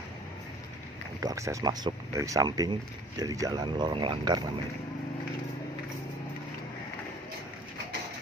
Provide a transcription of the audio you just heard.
Untuk akses masuk dari samping, jadi jalan Lorong Langgar namanya.